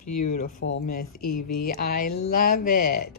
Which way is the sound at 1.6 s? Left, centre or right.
Left.